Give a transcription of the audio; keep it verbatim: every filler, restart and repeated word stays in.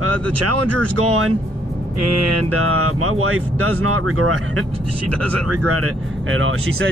Uh, the Challenger's gone, and uh, my wife does not regret it. She doesn't regret it at all. She said